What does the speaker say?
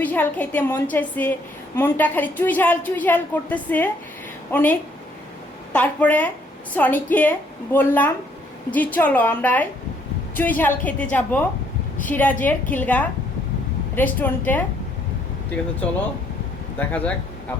ঝাল খাইতে মন চাইছে, মনটা খালি চুই ঝাল চুই ঝাল করতেছে অনেক। তারপরে সনিকে বললাম যে চলো আমরা চুই ঝাল খেতে যাব সিরাজের খিলগাঁও রেস্টুরেন্টে। ঠিক আছে, চলো দেখা যাক।